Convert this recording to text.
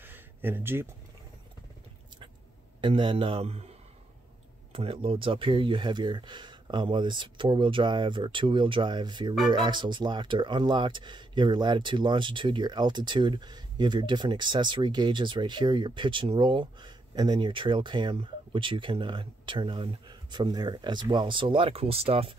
in a Jeep. And then when it loads up here, you have your, whether it's four-wheel drive or two-wheel drive, your rear axle's locked or unlocked, you have your latitude, longitude, your altitude, you have your different accessory gauges right here, your pitch and roll, and then your trail cam, which you can turn on from there as well. So a lot of cool stuff.